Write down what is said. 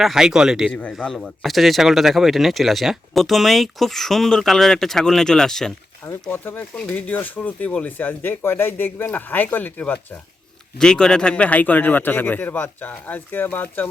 High কোয়ালিটির। জি ভাই, ভালো বাচ্চা। আজকে যে ছাগলটা দেখাবো এটা নিয়ে চলে আসি। হ্যাঁ, প্রথমেই খুব সুন্দর কালারের একটা ছাগল নিয়ে চলে আসছেন। আমি প্রথমে কোন ভিডিওর শুরুতেই বলেছি, আজ যে কয়টাই দেখবেন হাই কোয়ালিটির বাচ্চা, যেই কয়টা থাকবে হাই কোয়ালিটির বাচ্চা থাকবে। বাচ্চা আজকে বাচ্চা।